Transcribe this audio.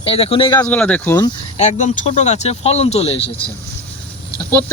এই দেখুন, এই গাছগুলো দেখুন, একদম ছোট গাছে ফলন চলে এসেছে।